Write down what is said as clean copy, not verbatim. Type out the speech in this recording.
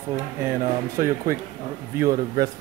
And show you a quick view of the rest.